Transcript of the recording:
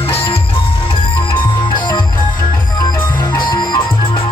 (no speech)